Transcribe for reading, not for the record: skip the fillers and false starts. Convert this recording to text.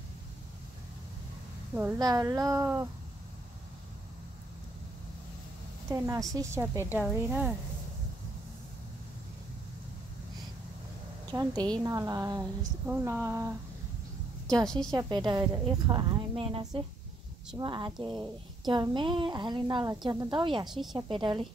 Luam lawm lauj. Tej no sib xyaw pem daws li na. Tsob ntiv no los ub no cog sib xyaw pem daws ib qho av me me no xwb. Tsis muaj av ces cog me av li no los cog ntau ntau yam sib xyaw pem daws li.